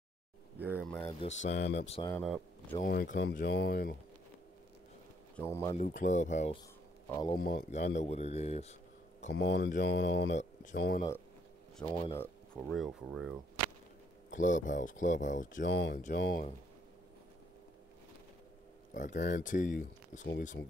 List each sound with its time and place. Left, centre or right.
0.6 s a sound: centre
1.5 s speech: left
1.8 s speech: left
2.0 s speech: centre
2.7 s speech: left
5.3 s speech: centre
5.8 s speech: left
9.3 s speech: left
11.8 s speech: centre
14.3 s speech: left
15.6 s speech: left
18.9 s speech: left